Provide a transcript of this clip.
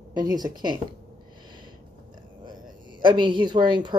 And he's a king. I mean, he's wearing